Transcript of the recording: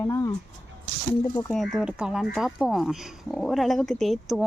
ஏன்னா இந்த பக்கம் எதுவும் இருக்காளான்னு பார்ப்போம். ஓரளவுக்கு தேத்துவோம்.